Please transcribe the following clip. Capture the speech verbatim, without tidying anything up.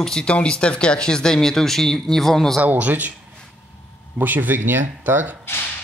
Tą listewkę jak się zdejmie, to już jej nie wolno założyć, bo się wygnie, tak?